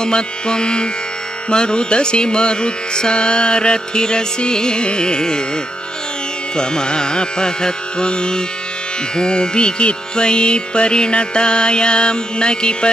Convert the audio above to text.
मत्वं मरुदसि मरुत्सारथिरसि त्वमापहत्वं भूमिः त्वयि परिणतायां न।